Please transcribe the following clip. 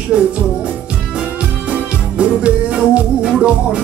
Would have been.